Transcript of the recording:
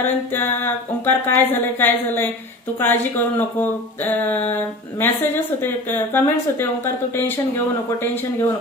कारण त्या ओंकार काय झालंय काय झालंय, तू काळजी करू नको, मॅसेजेस होते, कमेंट्स होते, ओंकार तू टेन्शन घेऊ नको, टेन्शन घेऊ नको.